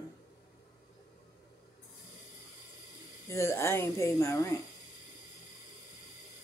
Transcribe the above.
Because I ain't paid my rent.